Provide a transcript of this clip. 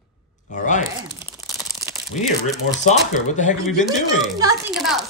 All right. We need to rip more soccer. What the heck have we been doing? We know nothing about